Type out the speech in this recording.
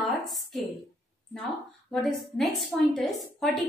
Large scale. Now, what is next point is horticulture.